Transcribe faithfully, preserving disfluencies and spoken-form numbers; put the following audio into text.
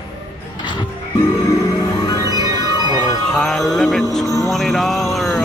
Little high limit twenty dollar.